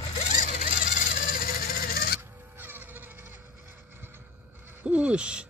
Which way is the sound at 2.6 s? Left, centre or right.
Right.